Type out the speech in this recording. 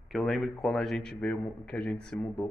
Que eu lembro que quando a gente veio, que a gente se mudou.